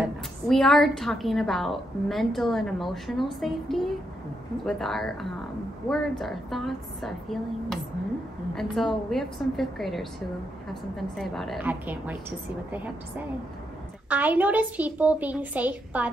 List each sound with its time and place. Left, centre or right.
0.5 s a woman's voice: centre
14.0 s a woman's voice: centre